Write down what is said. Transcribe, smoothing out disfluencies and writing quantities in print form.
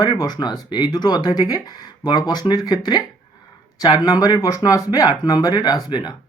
প্রশ্ন আসবে। এই দুটো অধ্যায় থেকে বড় প্রশ্নের ক্ষেত্রে 4 নম্বরের প্রশ্ন আসবে, 8 নম্বরের আসবে না।